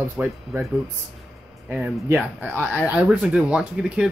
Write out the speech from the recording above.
White red boots. And yeah, I originally didn't want to get a kid.